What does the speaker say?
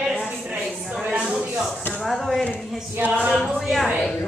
Eres mi Rey, soberano Dios. Alabado eres, mi Jesús. Y alabamos, mi Rey.